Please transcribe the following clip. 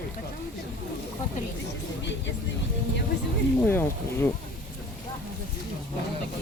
По 30. Ну, я вам кажу.